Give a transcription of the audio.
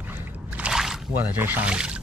我的这鲨鱼。